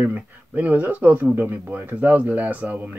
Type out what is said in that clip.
Me? But anyways, let's go through Dummy Boy, because that was the last album.